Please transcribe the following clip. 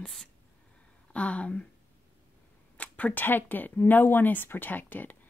Protected. No one is protected.